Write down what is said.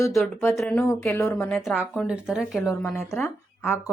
ದೊಡ್ಡ ಪಾತ್ರೆನೂ ಕೆಲವ್ರ ಮನೆ ಹತ್ರ ಹಾಕ್ಕೊಂಡಿರ್ತಾರೆ, ಕೆಲವ್ರ ಮನೆ ಹತ್ರ.